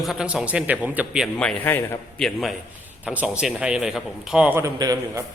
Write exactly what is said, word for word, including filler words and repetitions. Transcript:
ครับทั้งสองเส้นแต่ผมจะเปลี่ยนใหม่ให้นะครับ เปลี่ยนใหม่ทั้งสองเส้นให้เลยครับผมท่อก็เดิมๆอยู่ครับ